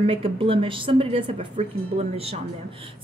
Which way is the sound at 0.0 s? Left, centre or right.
Right.